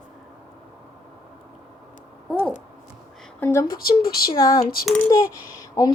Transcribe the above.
오! 완전 푹신푹신한 침대.